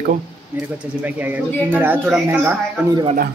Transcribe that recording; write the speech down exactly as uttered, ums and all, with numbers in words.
देखो मेरे को अच्छे से पैक किया गया क्योंकि मेरा है थोड़ा महंगा पनीर वाला।